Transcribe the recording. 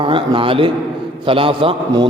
4, സലാസ 3.